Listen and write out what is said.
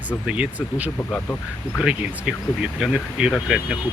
Завдається дуже багато українських повітряних і ракетних.